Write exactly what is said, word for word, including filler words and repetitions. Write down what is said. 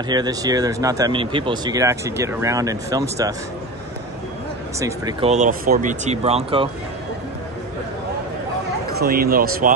Here this year, there's not that many people, so you could actually get around and film stuff. This thing's pretty cool, a little four B T Bronco. Clean little swap.